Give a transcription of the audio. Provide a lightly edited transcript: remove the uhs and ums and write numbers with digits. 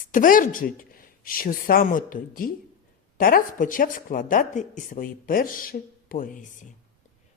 Стверджують, що саме тоді Тарас почав складати і свої перші поезії.